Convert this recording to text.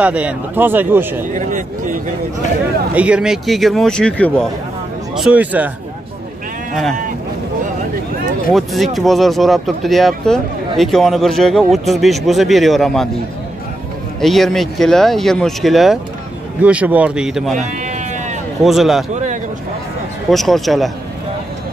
Endi toza go'shti. 22 23 22 23 yuki bor. So'ysa. Ana. 32 bozor so'rab turibdi deyapti. Ikkovini bir joyga 35 bo'lsa beraveraman deydi. 22 kilo, 23 kilo go'shti bor deydi mana. Qo'zilar. Qo'chqorchalar.